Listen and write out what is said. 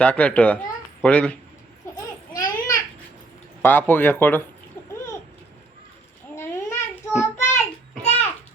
Chocolate ಕೊಡಿಲಿ. ಪಾಪುಗೆ ಕೊಡು.